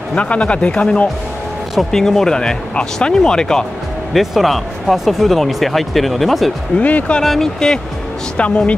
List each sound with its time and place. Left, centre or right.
0.1 s speech: left
1.9 s speech: centre
4.1 s speech: centre
6.8 s speech: left
7.2 s speech: centre
8.4 s speech: left